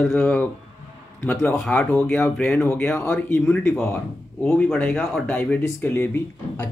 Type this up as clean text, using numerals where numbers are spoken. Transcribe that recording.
मतलब हार्ट हो गया, ब्रेन हो गया और इम्यूनिटी पावर वो भी बढ़ेगा और डायबिटीज़ के लिए भी।